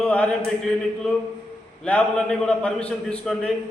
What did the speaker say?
RMP క్లినిక్లు, ల్యాబ్లన్నీ కూడా permission తీసుకోండి.